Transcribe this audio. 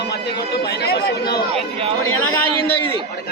మట్టి కొట్టు పైన పట్టుకున్నావు. చూడు ఎలాగా ఆగిందో ఇది.